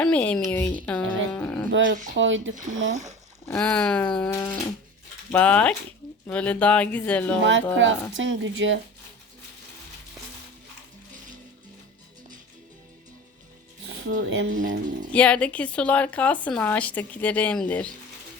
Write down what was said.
Mi emiyor? Aa. Evet. Böyle koyduk mu? Aa. Bak böyle daha güzel oldu. Minecraft'ın gücü. Su emmemi. Yerdeki sular kalsın, ağaçtakileri emdir.